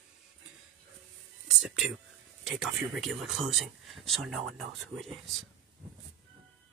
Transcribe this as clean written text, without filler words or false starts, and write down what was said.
Step 2. Take off your regular clothing so no one knows who it is.